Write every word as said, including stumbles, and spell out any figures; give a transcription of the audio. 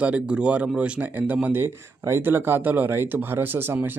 తారీఖు గురువారం రోజున ఎంతమంది రైతుల ఖాతాలో రైతు భరోసా సంబంధించిన.